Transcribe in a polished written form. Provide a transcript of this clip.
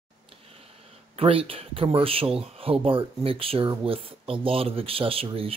Great commercial Hobart mixer with a lot of accessories.